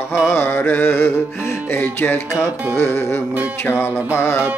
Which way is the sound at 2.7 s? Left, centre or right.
Left.